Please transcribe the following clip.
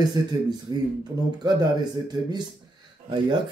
რესეტების კნოპკა დარესეტების, აი აქ.